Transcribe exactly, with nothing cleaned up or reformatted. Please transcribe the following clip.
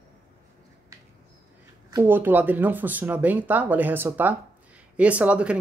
O outro lado ele não funciona bem, tá? Vale ressaltar. Esse é o lado que ele